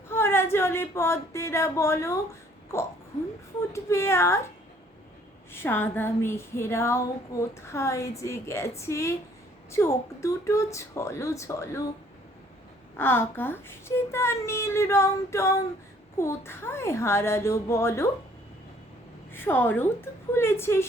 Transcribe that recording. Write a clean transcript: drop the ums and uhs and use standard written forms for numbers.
ভরা জলে পদ্মেরা বলো কখন ফুটবে আর? সাদা মেঘেরাও কোথায় যে গেছে, চোখ দুটো ছলো ছলো। আকাশ যে তার নীল রং টং কোথায় হারালো বলো? শরৎ ভুলেছে।